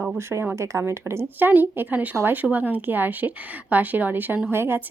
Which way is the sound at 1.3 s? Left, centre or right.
Right.